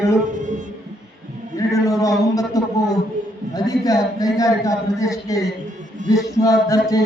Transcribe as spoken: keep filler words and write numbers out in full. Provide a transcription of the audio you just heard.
ಎರಡು ನೂರ ಒಂಬತ್ತಕ್ಕೂ ಅಧಿಕ ಕೈಗಾರಿಕಾ ಪ್ರದೇಶಕ್ಕೆ ವಿಶ್ವ ದರ್ಜೆ.